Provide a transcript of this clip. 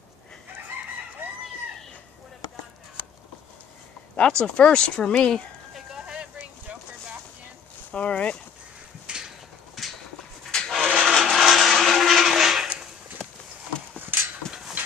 Only he would have done that. That's a first for me. Okay, go ahead and bring Joker back in. Alright.